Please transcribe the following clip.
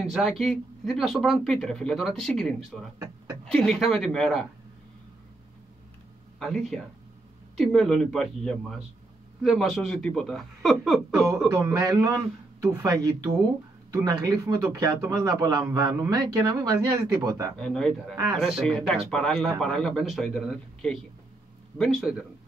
Τζάκι δίπλα στο Brad Pitt, ρε φίλε. Τώρα τι συγκρίνεις τώρα; Τη νύχτα με τη μέρα. Αλήθεια. Τι μέλλον υπάρχει για μας; Δεν μας σώζει τίποτα. Το μέλλον του φαγητού, του να γλύφουμε το πιάτο μας, να απολαμβάνουμε και να μην μας νοιάζει τίποτα. Εννοείται, ρε. Ρε, εσύ, Άσε με εντάξει, κάτω, παράλληλα μπαίνεις στο ίντερνετ και έχει. Μπαίνεις στο ίντερνετ.